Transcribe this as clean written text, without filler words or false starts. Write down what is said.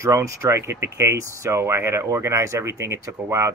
Drone strike hit the case, so I had to organize everything. It took a while.